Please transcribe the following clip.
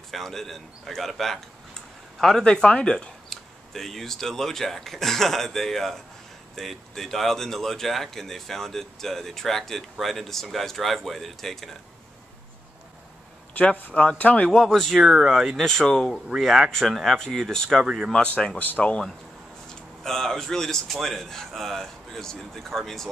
Found it, and I got it back. How did they find it? They used a LoJack. They dialed in the LoJack, and they found it. They tracked it right into some guy's driveway that had taken it. Jeff, tell me, what was your initial reaction after you discovered your Mustang was stolen? I was really disappointed because the car means a